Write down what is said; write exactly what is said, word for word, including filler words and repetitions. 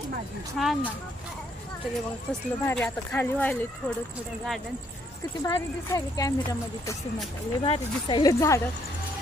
हा ना. तर हे बघा कसलं भारी आता खाली व्हायला थोडं थोडं गार्डन. किती भारी दिसायला कॅमेरामध्ये. तसं मग लय भारी दिसायला झाडं.